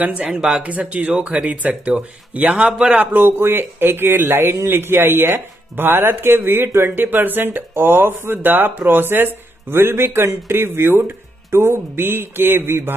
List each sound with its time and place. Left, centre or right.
0.4 s speech: centre
0.7 s speech: right
3.0 s speech: right